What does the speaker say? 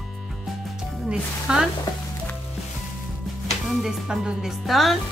¿Dónde están? ¿Dónde están? ¿Dónde están?